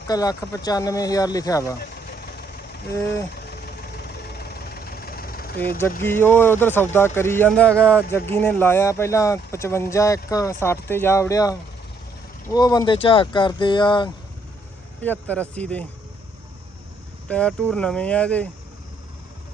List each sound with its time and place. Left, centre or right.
0.1 s speech: centre
1.8 s vehicle: left
3.4 s engine knocking: left
6.0 s speech: centre
17.2 s speech: centre